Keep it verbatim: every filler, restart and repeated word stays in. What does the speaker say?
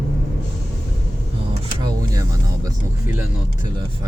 O, szału nie ma na obecną chwilę, no tyle.